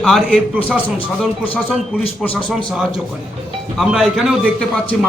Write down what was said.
আর এই প্রশাসন, সাধারণ প্রশাসন, পুলিশ প্রশাসন সাহায্য করে। আমরা এখানেও দেখতে পাচ্ছি।